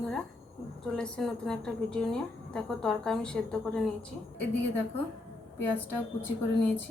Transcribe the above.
বন্ধুরা, চলে এসেছি নতুন একটা ভিডিও নিয়ে। দেখো তরকা আমি সেদ্ধ করে নিয়েছি। এদিকে দেখো পেঁয়াজটাও কুচি করে নিয়েছি।